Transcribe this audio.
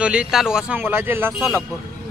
तालुका सांगोला, जिल्हा सोलापूर.